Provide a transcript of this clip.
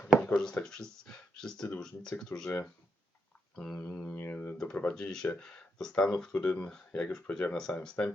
Powinni korzystać wszyscy dłużnicy, którzy doprowadzili się do stanu, w którym, jak już powiedziałem na samym wstępie,